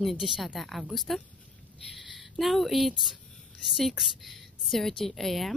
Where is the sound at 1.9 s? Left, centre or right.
Centre.